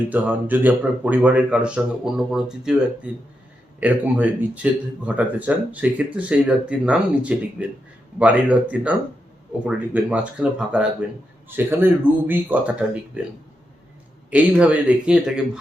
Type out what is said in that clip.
হন, যদি আপনার পরিবারের কারোর সঙ্গে অন্য কোনো তৃতীয় ব্যক্তির এরকমভাবে বিচ্ছেদ ঘটাতে চান, সেক্ষেত্রে সেই ব্যক্তির নাম নিচে লিখবেন, বাড়ির ব্যক্তির নাম ওপরে লিখবেন, মাঝখানে ফাঁকা রাখবেন, সেখানে রুবি কথাটা লিখবেন। এইভাবে রেখে এটাকে।